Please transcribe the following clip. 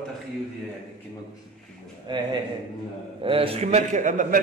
تخيليه يعني كما قلت لك. إيه. شكون.